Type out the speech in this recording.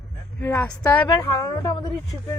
রাস্তা এবার হারানোটা আমাদের এই ট্রিপের।